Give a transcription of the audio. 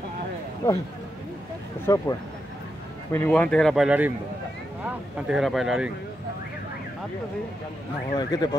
Ay, eso pues. Bueno, y vos antes eras bailarín, vos. Antes era bailarín. Antes sí. No, joder, ¿qué te pasó?